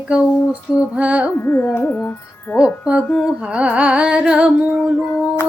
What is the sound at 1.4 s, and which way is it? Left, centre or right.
Speech, left.